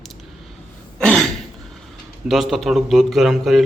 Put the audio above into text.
દોસ્તો, થોડુંક દૂધ ગરમ કરી.